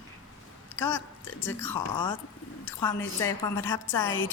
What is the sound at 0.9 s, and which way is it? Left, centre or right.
Speech, left.